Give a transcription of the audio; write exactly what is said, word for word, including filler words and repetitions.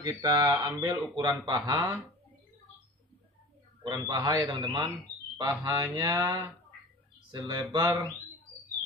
Kita ambil ukuran paha. Ukuran paha ya teman-teman. Pahanya selebar.